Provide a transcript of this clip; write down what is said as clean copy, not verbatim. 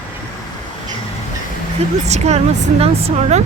Kıbrıs çıkarmasından sonra.